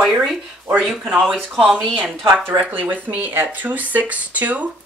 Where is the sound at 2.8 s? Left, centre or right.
Right.